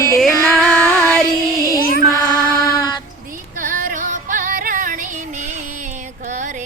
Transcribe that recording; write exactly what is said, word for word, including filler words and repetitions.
દેનારી માં. દીકરો પરણીને ઘરે.